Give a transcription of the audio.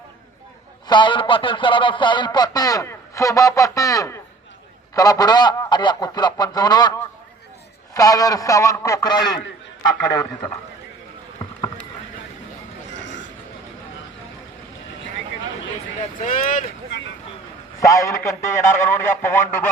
साहिल पाटील चला, साहिल पाटील, सोमा पाटील चला पुढं. आणि या कुस्तीला पंच म्हणून सागर सावंत कोकराळी आखाड्यावरती चला. साहिल कंटे येणार म्हणून या पवन डुबा.